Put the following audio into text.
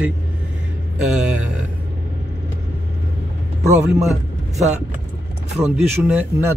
Πρόβλημα, θα φροντίσουν να